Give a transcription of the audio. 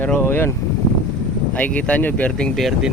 Pero yun, makikita nyo, berdeng berde.